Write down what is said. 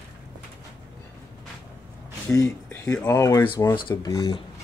He always wants to be.